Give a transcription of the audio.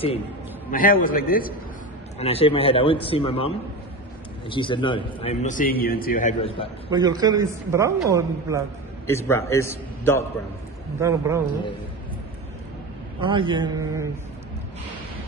My hair was like this, and I shaved my head. I went to see my mum, and she said, "No, I am not seeing you until your hair grows back." But your hair is brown or black? It's brown. It's dark brown. Dark brown, no? Yeah. Ah, yes.